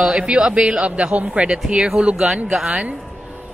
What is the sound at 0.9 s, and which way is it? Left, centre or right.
Speech, right.